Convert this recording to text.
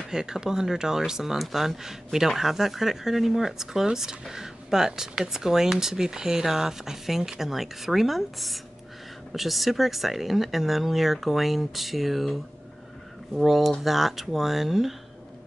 Pay a couple hundred dollars a month on. We don't have that credit card anymore. It's closed, but it's going to be paid off, I think, in like 3 months, which is super exciting. And then we are going to roll that one.